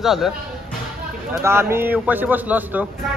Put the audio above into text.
झालं. आता आम्ही उपाशी बसलो असतो.